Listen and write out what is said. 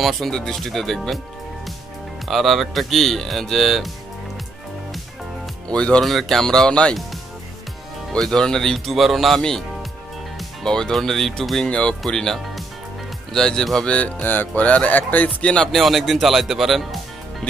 ক্ষমা সুন্দর দৃষ্টিতে দেখবেন। আর আরেকটা কি, যে ওই ধরনের ক্যামেরাও নাই, ওই ধরনের ইউটিউবারও না আমি, বা ওই ধরনের ইউটিউবিং করি না, যাই যেভাবে করে। আর একটা স্ক্রিন আপনি অনেকদিন চালাইতে পারেন।